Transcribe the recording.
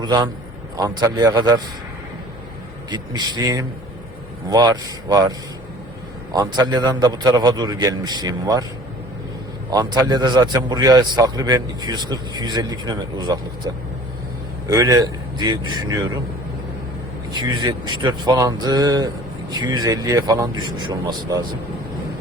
Buradan Antalya'ya kadar gitmişliğim var. Antalya'dan da bu tarafa doğru gelmişliğim var. Antalya'da zaten buraya takriben 240-250 kilometre uzaklıkta. Öyle diye düşünüyorum. 274 falandı. 250'ye falan düşmüş olması lazım.